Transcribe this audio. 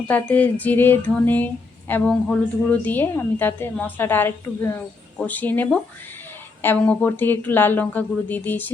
তাতে জিরে, ধনে এবং হলুদ গুঁড়ো দিয়ে আমি তাতে মশলাটা আরেকটু কষিয়ে নেব এবং ওপর থেকে একটু লাল লঙ্কা গুঁড়ো দিয়ে দিয়েছি।